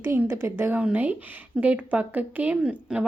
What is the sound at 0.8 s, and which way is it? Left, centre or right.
A woman's voice, right.